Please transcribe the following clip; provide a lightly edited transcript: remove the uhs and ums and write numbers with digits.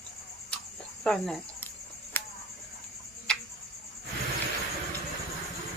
ตอนไหน